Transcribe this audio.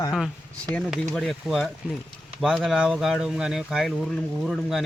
చేను దిగుబడి ఎక్కువ, బాగా లావు కావడం కానీ, కాయలు ఊరడం కానీ.